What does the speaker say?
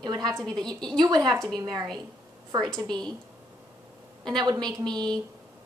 It would have to be that you would have to be Mary for it to be. And that would make me.